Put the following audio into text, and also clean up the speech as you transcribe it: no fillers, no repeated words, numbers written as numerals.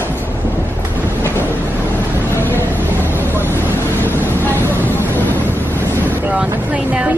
We're on the plane now.